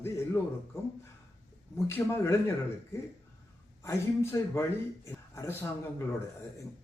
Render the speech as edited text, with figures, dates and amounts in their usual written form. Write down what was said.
எல்லோருக்கும், முக்கியமாக இளைஞர்களுக்கு அகிம்சை வழி அரசாங்கங்களோட.